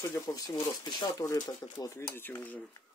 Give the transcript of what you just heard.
Судя по всему, распечатали, так как вот видите уже.